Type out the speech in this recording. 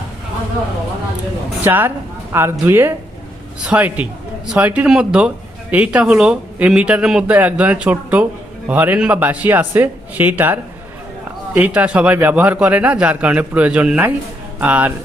4 আর 2-এ 6টি। 6টির মধ্যে এইটা হলো এই মিটারের মধ্যে এক ধরনের ছোট্ট হরেন বা বাঁশি আছে, সেইটার এইটা সবাই ব্যবহার করে না, যার কারণে প্রয়োজন নাই। আর